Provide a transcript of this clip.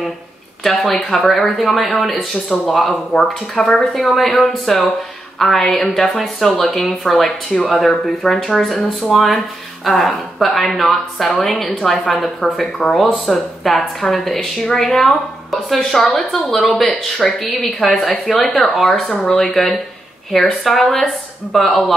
Definitely cover everything on my own. It's just a lot of work to cover everything on my own. So I am definitely still looking for like 2 other booth renters in the salon, but I'm not settling until I find the perfect girl. So that's kind of the issue right now. So Charlotte's a little bit tricky because I feel like there are some really good hairstylists, but a lot